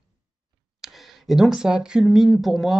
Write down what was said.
Et donc ça culmine pour moi.